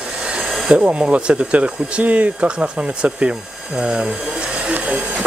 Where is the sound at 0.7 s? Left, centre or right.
Right.